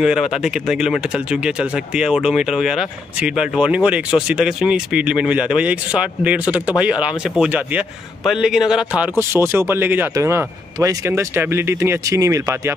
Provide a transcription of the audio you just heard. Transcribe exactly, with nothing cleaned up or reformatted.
वगैरह बताते हैं कितने किलोमीटर चल चुकी है, चल सकती है, ओडोमीटर वगैरह, seat belt warning, और एक सौ अस्सी तक इसमें स्पीड लिमिट मिल जाती है भाई। एक सौ साठ डेढ़ सौ तक तो भाई आराम से पहुंच जाती है। पर लेकिन अगर आप थार को सौ से ऊपर लेके जाते हो ना तो भाई इसके अंदर स्टेबिलिटी इतनी अच्छी नहीं मिल पाती।